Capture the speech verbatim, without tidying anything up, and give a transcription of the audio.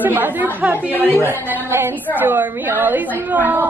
Some other puppies and Stormy, Ollie's mom.